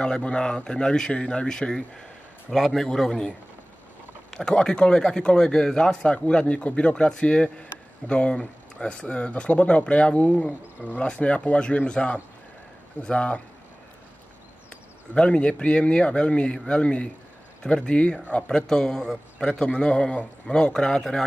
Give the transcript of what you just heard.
Alebo na tej najvyššej vládnej úrovni. Ako akýkoľvek zásah úradníkov, byrokracie do slobodného prejavu vlastne ja považujem za veľmi nepríjemný a veľmi, veľmi tvrdý a preto mnohokrát reagujem.